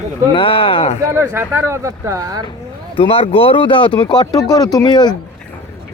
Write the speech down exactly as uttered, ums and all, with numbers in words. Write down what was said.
না। সতেরো হাজার টাকা আর তোমার গরু দাও, তুমি কটুক গরু তুমি ওই।